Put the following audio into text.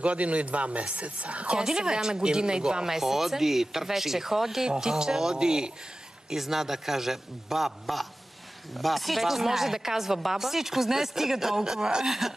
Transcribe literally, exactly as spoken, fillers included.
Годину и два месеца. Ходи ли вече? На година и два месеца. Ходи, търчи. Вече ходи, тича. Ходи и зна да каже баба. Баба. Вече може да казва баба. Всичко знае, стига толкова.